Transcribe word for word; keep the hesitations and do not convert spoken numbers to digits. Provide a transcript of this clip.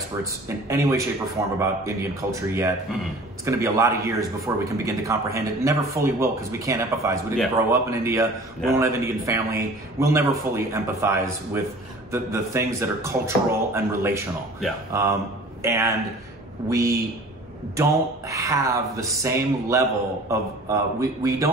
Experts in any way, shape, or form about Indian culture yet. Mm-hmm. It's gonna be a lot of years before we can begin to comprehend it. Never fully will, because we can't empathize. We didn't Yeah. grow up in India. We Yeah. don't have Indian family. We'll never fully empathize with the, the things that are cultural and relational. Yeah. Um, and we don't have the same level of, uh, we, we don't.